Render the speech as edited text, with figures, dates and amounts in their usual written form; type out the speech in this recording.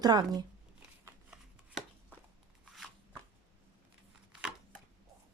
Травні.